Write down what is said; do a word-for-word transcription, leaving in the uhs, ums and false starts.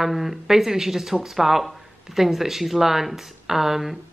Um, basically, she just talks about the things that she's learnt um,